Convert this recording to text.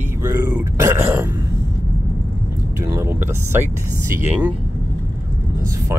Road. Doing a little bit of sightseeing this fine.